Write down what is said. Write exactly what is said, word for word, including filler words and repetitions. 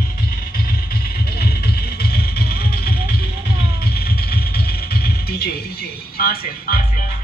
D J D J Asif Asif.